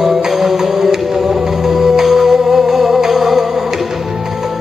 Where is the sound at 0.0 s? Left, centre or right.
Centre.